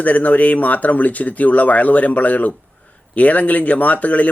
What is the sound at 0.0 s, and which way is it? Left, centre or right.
Speech, left.